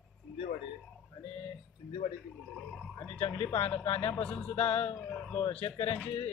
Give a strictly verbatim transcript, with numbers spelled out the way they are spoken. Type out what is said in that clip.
शिंदेवाडी आणि शिंदेवाडी. आणि जंगली पान प्राण्यांपासून सुद्धा लो- शेतकऱ्यांची.